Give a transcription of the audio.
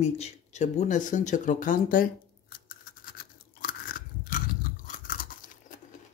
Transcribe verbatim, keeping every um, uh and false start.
Mici, ce bune sunt, ce crocante!